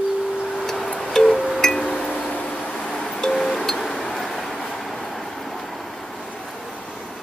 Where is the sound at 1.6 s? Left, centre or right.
Centre.